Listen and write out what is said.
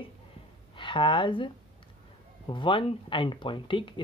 Has one end point, ठीक।